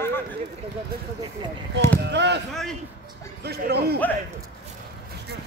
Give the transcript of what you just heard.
2 para 1.